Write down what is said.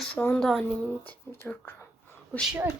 Şu anda annemin bir dakika. Işığı aç.